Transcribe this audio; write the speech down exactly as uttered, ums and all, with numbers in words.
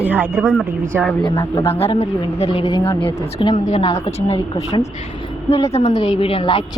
హైదరాబాద్ మరియు విజయవాడ బులియన్ మార్కెట్లో బంగారం మరియు వెండి ధరలు ఏ విధంగా ఉన్నాయో తెలుసుకునే ముందుగా నాదొక చిన్న రిక్వెస్ట్ ఫ్రెండ్స్. వీలైతే ముందుగా ఈ వీడియోని లైక్.